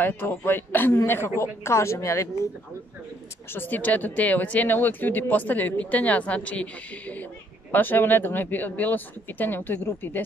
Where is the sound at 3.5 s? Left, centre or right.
Left.